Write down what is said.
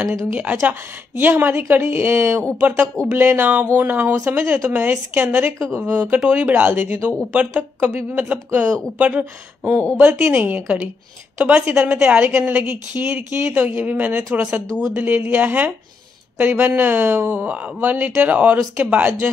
आने दूंगी। अच्छा, ये हमारी कढ़ी ऊपर तक उबले ना, वो ना हो, समझ रहे, तो मैं इसके अंदर एक कटोरी भी डाल देती हूँ, तो ऊपर तक कभी भी मतलब ऊपर उबलती नहीं है कढ़ी। तो बस इधर मैं तैयारी करने लगी खीर की। तो ये भी मैंने थोड़ा सा दूध ले लिया है, करीबन 1 लीटर। और उसके बाद जो